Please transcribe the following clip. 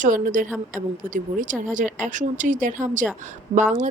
54 দেড়হাম এবং প্রতি ভরি 4129 দেড়হাম, যা বাংলা।